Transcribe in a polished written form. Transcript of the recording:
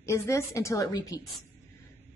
Is this until it repeats.